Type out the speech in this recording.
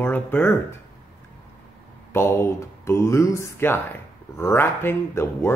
A bird. Bold blue sky wrapping the world.